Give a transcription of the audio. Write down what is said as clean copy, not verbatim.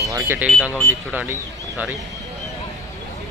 Market ఏ విధంగా ఉంది చూడండి ఒకసారి.